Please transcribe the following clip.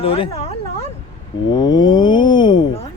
ดูดิ ร้อนร้อน โอ้ ร้อน.